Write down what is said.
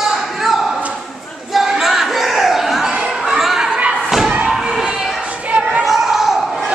Get up!